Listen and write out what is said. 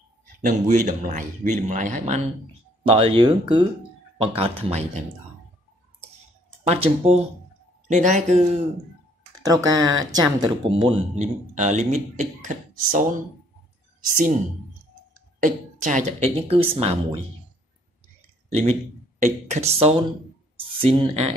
និងវាយតម្លៃហើយបានដល់យើងគឺបង្កើតថ្មីតែម្ដង។ បាទចំពោះនេះដែរគឺត្រូវការចាំទៅរូបមន្ត limit x ខិត0 sin x ចែក x នេះគឺស្មើ1 limit x ខិត0 sin a។